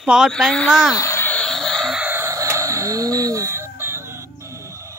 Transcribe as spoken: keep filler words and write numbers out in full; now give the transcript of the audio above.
ปอดแปลงร่าง อืม